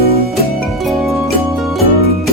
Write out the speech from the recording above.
(no speech)